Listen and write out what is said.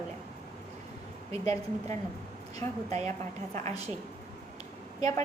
विद्यार्थी मित्रांनो, हा होता या पाठाचा आशय. या.